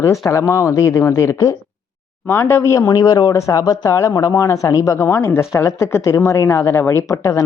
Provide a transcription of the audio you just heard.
ஸ்தலமாக வந்து இது வந்து இருக்குது. மாண்டவிய முனிவரோட சாபத்தால் முடமான சனி பகவான் இந்த ஸ்தலத்துக்கு திருமறைநாதரை வழிபட்டதன்.